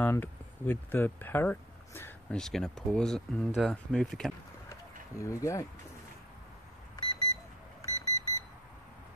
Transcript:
With the Parrot. I'm just going to pause it and move the camera. Here we go.